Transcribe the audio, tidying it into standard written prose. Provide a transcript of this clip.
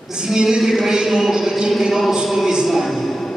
Змінити країну можна тільки на основі знань.